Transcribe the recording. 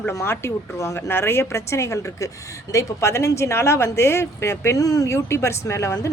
நம்மளை மாட்டி விட்டுருவாங்க. நிறைய பிரச்சனைகள் இருக்குது. இந்த இப்போ 15 நாளாக வந்து பெண் யூடியூபர்ஸ் மேலே வந்து.